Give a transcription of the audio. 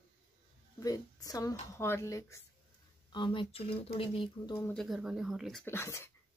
With some Horlicks. Actually मैं थोड़ी week हूँ तो मुझे घर वाले हॉर्लिक्स पिलाते हैं।